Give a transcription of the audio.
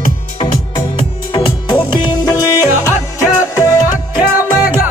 वो बींद लिया आख्या ते आख्या मैं।